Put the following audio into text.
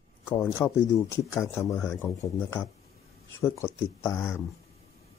ก่อนเข้าไปดูคลิปการทำอาหารของผมนะครับ ช่วยกดติดตาม